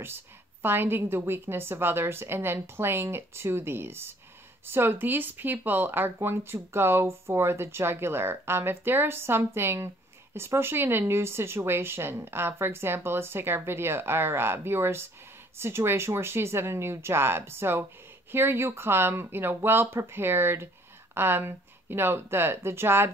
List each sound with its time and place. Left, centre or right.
0.0 s speech: right